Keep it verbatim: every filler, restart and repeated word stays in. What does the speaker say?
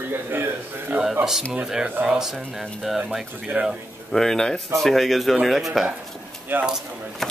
Uh, the smooth Erik Karlsson and uh, Mike Ribeiro. Very nice. Let's see how you guys do on your next pack. Yeah, I'll come right.